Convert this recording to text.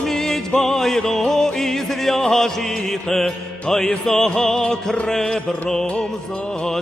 Візьміть байду і зв'яжіте, та й за ребром.